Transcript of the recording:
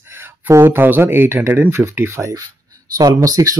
4,855. So almost 6 to